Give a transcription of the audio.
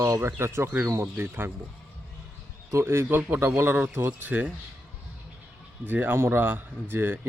একটা চক্রের মধ্যেই থাকব। তো এই গল্পটা বলার অর্থ হচ্ছে যে আমরা যে